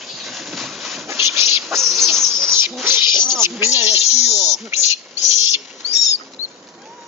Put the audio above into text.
啊，唔記得一支喎。